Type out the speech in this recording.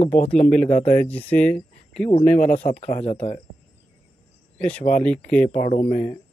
बहुत लंबी लगाता है, जिसे कि उड़ने वाला सांप कहा जाता है। ये शिवालिक के पहाड़ों में।